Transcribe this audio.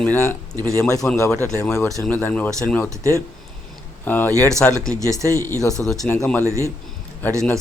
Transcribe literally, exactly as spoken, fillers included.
మీద ఇది MI phone కాబట్టి అట్లా ఎంఐ వర్షన్ మీద దాని మీద వర్షన్ మీద ఒత్తితే ఏడు సార్లు క్లిక్ చేస్తే ఇది వస్తుంది. వచ్చినాక మళ్ళీ ఇది అడిషనల్.